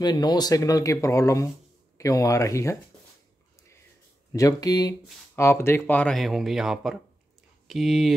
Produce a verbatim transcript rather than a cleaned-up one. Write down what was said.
में no signal की problem क्यों आ रही है, जबकि आप देख पा रहे होंगे यहाँ पर कि।